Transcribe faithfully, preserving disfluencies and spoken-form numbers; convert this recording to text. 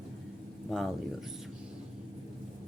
bağlıyoruz.